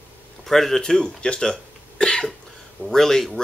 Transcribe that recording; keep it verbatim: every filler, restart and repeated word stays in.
Predator two, just a really, really